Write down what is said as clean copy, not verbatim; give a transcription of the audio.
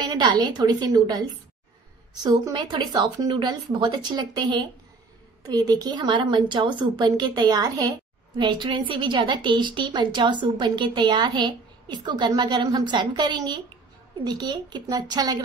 मैंने डाले थोड़े से नूडल्स। सूप में थोड़े सॉफ्ट नूडल्स बहुत अच्छे लगते हैं। तो ये देखिए हमारा मंचाओ सूप बनके तैयार है। रेस्टोरेंट से भी ज्यादा tasty manchow soup बनके तैयार है। इसको गर्मा गर्म हम सर्व करेंगे। देखिए कितना अच्छा लग रहा।